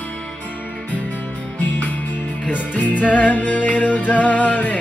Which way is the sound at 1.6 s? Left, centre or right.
Left.